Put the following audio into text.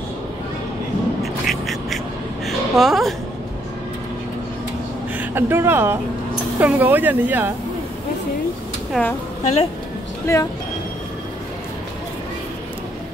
ဟါ, အဒိၣ်ထီၣ်, ဖဲမုၢ်ကအိၣ်ယဲန့ၣ်ယၤ, ဟဲလဲၣ်, လၢ